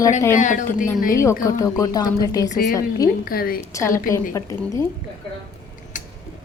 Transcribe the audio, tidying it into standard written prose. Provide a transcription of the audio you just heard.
చాలా టైం పట్టిందండి, ఒకటి ఒకటి ఆమ్లెట్ వేసేసరికి చాలా టైం పట్టింది.